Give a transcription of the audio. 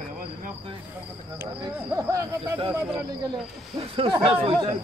یوازې نه خدای چې خلکو ته.